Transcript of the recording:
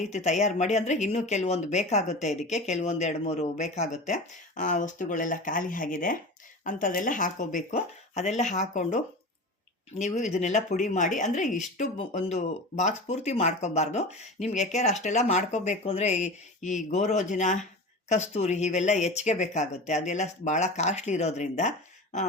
ರೀತಿ ತಯಾರು ಮಾಡಿ. ಅಂದರೆ ಇನ್ನೂ ಕೆಲವೊಂದು ಬೇಕಾಗುತ್ತೆ ಇದಕ್ಕೆ, ಕೆಲವೊಂದು 2-3 ಬೇಕಾಗುತ್ತೆ. ಆ ವಸ್ತುಗಳೆಲ್ಲ ಖಾಲಿ ಆಗಿದೆ ಅಂಥದ್ದೆಲ್ಲ ಹಾಕೋಬೇಕು. ಅದೆಲ್ಲ ಹಾಕ್ಕೊಂಡು ನೀವು ಇದನ್ನೆಲ್ಲ ಪುಡಿ ಮಾಡಿ, ಅಂದರೆ ಇಷ್ಟು ಒಂದು ಬಾಕ್ಸ್ ಪೂರ್ತಿ ಮಾಡ್ಕೋಬಾರ್ದು. ನಿಮ್ಗೆ ಯಾಕೆಂದ್ರೆ ಅಷ್ಟೆಲ್ಲ ಮಾಡ್ಕೋಬೇಕು ಅಂದರೆ ಈ ಗೋರೋಜನ, ಕಸ್ತೂರಿ ಇವೆಲ್ಲ ಹೆಚ್ಚಿಗೆ ಬೇಕಾಗುತ್ತೆ. ಅದೆಲ್ಲ ಭಾಳ ಕಾಸ್ಟ್ಲಿ ಇರೋದ್ರಿಂದ.